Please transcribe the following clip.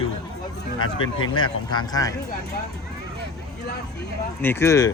อาจจะเป็นเพลงแรกของทางค่าย นี่คือ